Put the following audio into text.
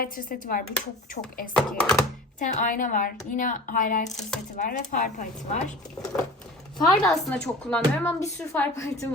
Highlighter seti var. Bu çok çok eski. Bir tane ayna var. Yine highlighter seti var ve far paleti var. Far da aslında çok kullanmıyorum ama bir sürü far paletim.